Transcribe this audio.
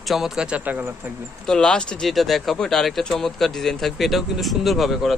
চমৎকার চারটা কালার থাকবে। তো লাস্ট যেটা দেখাবো এটা আরেকটা চমৎকার ডিজাইন থাকবে, এটাও কিন্তু সুন্দরভাবে করা।